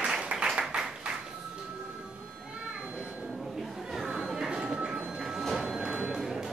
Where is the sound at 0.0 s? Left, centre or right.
Centre.